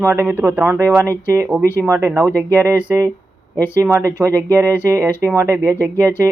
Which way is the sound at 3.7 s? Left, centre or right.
Right.